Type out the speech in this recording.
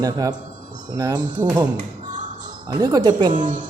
นะครับ น้ำท่วม อันนี้ก็จะเป็น